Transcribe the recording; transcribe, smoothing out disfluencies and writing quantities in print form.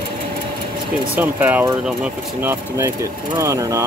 It's getting some power. Don't know if it's enough to make it run or not.